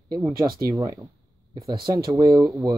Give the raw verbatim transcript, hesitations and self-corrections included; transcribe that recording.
it will just derail. If the center wheel were